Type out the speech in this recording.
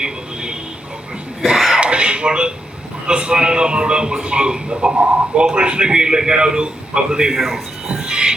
പദ്ധതികൾ കോർപ്പറേഷൻ ഒരുപാട് പ്രസ്ഥാനങ്ങൾ നമ്മളിവിടെ പൊട്ടിപ്പുറകുന്നുണ്ട്. അപ്പം കോർപ്പറേഷന്റെ കീഴിൽ എങ്ങനെ ഒരു പദ്ധതി എങ്ങനെയാണ്?